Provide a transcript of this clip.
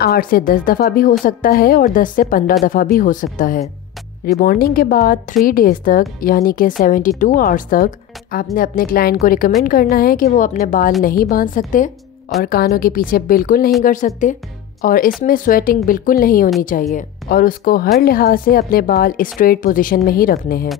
8 से 10 दफ़ा भी हो सकता है और 10 से 15 दफ़ा भी हो सकता है। रिबॉन्डिंग के बाद 3 डेज़ तक यानी कि 72 आवर्स तक आपने अपने क्लाइंट को रिकमेंड करना है कि वो अपने बाल नहीं बांध सकते और कानों के पीछे बिल्कुल नहीं कर सकते और इसमें स्वेटिंग बिल्कुल नहीं होनी चाहिए और उसको हर लिहाज से अपने बाल स्ट्रेट पोजीशन में ही रखने हैं।